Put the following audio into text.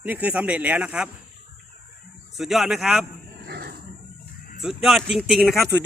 นี่คือสำเร็จแล้วนะครับ สุดยอดไหมครับ สุดยอดจริง ๆ นะครับสุด